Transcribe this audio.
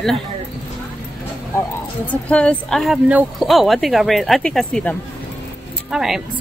All right, because I have no clue. Oh, I think I see them. All right.